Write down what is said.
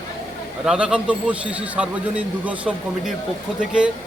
রাধাকান্তপুর শ্রী শ্রী সার্বজনীন দুর্গোৎসব কমিটির পক্ষ থেকে।